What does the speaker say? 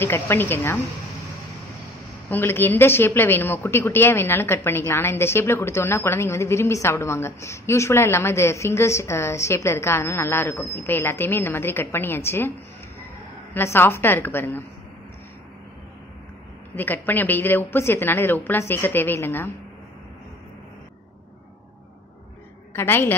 Cut பண்ணிக்கோங்க. உங்களுக்கு எந்த ஷேப்பில் வேணுமோ, குட்டி குட்டியாக வேணாலும் கட் பண்ணிக்கலாம். ஆனால் இந்த ஷேப்பில் கொடுத்தோன்னா குழந்தைங்க வந்து விரும்பி சாப்பிடுவாங்க. யூஸ்வலாக இல்லாமல் இது ஃபிங்கர்ஸ் ஷேப்பில் இருக்கா, அதனால நல்லாயிருக்கும். இப்போ எல்லாத்தையுமே இந்த மாதிரி கட் பண்ணியாச்சு. நல்லா சாஃப்டாக இருக்குது பாருங்கள். இது கட் பண்ணி அப்படியே இதில் உப்பு சேர்த்தனால இதில் உப்புலாம் சேர்க்க தேவையில்லைங்க. கடாயில்